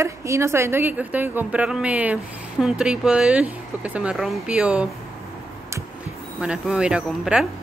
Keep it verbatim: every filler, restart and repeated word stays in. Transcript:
Y no saben, tengo que, tengo que comprarme un trípode porque se me rompió. Bueno, después me voy a ir a comprar.